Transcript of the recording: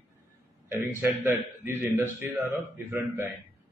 Having said that, these industries are of different kind.